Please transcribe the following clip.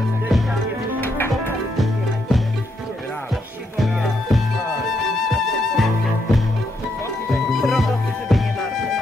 Delikatnie.